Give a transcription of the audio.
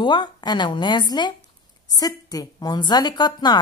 أنا ونازلة، 6 منزلقة، 12.